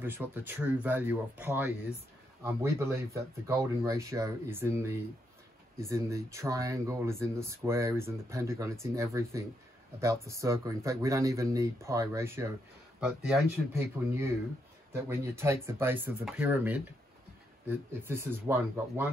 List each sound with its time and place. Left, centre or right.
0.0 s speech: centre